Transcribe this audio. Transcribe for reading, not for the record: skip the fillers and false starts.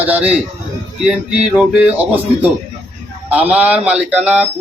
বাজারে টিএনটি রোডে অবস্থিত আমার মালিকানা।